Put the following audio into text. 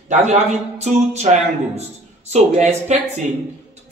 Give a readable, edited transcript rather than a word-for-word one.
That we are having two triangles. So we are expecting